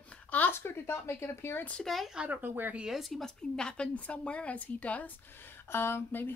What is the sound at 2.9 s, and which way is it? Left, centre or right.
A woman's voice, centre.